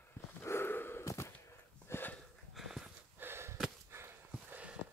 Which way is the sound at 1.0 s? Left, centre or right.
Left.